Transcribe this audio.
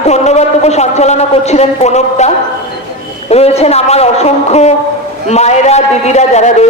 ধন্যবাদ দেবো, সঞ্চালনা করছিলেন প্রণবদা, রয়েছেন আমার অসংখ্য মায়েরা, দিদিরা যারা রয়েছেন।